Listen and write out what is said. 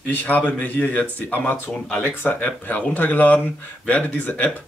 Ich habe mir hier jetzt die Amazon Alexa App heruntergeladen, werde diese App